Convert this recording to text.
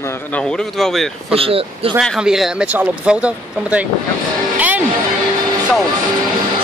Dan horen we het wel weer. Dus wij gaan weer met z'n allen op de foto, zometeen. En zo.